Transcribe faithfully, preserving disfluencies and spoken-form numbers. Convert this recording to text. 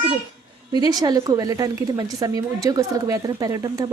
విదేశాలకు వెళ్ళటానికి ఇది మంచి సమయం. ఉద్యోగస్తులకు వేతనం పెరగడంతో.